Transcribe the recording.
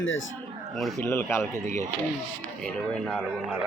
మూడు పిల్లలు కాళ్ళకి దిగేసి 24.5.